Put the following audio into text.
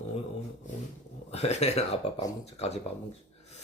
아빠 밥 먹자. 같이 밥 먹자.